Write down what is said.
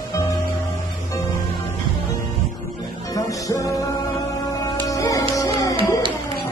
掌声。谢谢。